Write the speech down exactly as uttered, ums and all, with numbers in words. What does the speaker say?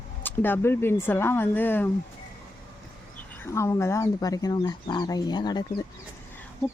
Double beans எல்லாம் வந்து அவங்க தான் வந்து பறிக்கணுங்க. நிறைய கிடக்குது.